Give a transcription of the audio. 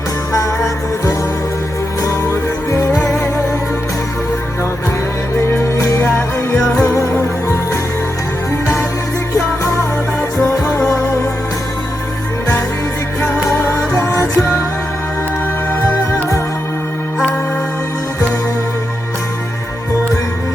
아무도 모르게 너만을 위하여 나를 지켜봐줘, 나를 지켜봐줘. 아무도 모르게.